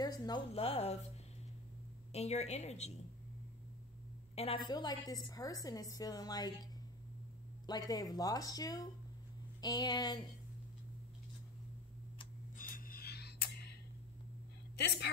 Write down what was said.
There's no love in your energy. And I feel like this person is feeling like they've lost you. And this